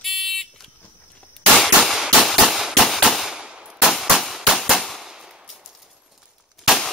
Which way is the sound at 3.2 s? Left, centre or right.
Centre.